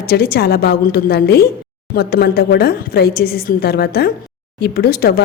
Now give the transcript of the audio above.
పచ్చడి చాలా బాగుంటుందండి. మొత్తం అంతా కూడా ఫ్రై చేసేసిన తర్వాత ఇప్పుడు స్టవ్